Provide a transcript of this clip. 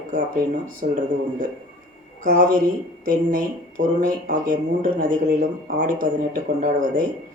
அப்படின்னு சொல்கிறது உண்டு. காவிரி, பெண்ணை, பொருணை ஆகிய 3 நதிகளிலும் ஆடி 18 கொண்டாடுவதை.